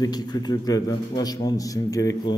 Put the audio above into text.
Kötülüklerden ulaşmanız için gerekli olan